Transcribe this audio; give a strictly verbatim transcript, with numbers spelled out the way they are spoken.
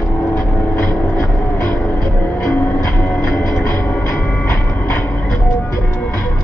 (no speech)